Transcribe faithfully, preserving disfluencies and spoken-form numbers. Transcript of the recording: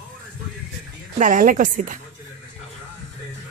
Dale, dale cosita.